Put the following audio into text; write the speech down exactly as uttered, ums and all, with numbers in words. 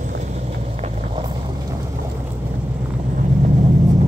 (no speech)